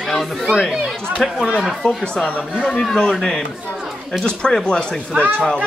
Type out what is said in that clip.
Now in the frame, just pick one of them and focus on them. You don't need to know their name. And just pray a blessing for that child.